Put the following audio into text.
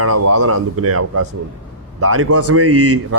వాదన అందుకునే అవకాశం ఉంది. దానికోసమే ఈ